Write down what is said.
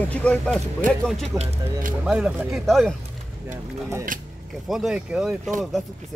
Don Chico, es para su proyecto, don Chico. Está bien. Por madre la flaquita, oiga. Ya, muy bien. Que el fondo se quedó de todos los gastos que se